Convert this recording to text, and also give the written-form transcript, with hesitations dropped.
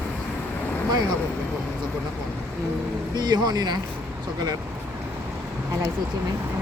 ไม่ครับผมเป็นคนสกลนคร อืม พี่ยี่ห้อนี้นะช็อกโกแลต อร่อยสุดใช่ไหม?